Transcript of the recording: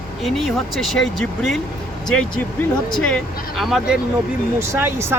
ইনি হচ্ছে সেই জিব্রিল, যেই জিব্রিল হচ্ছে আমাদের নবী মুসা ঈসা।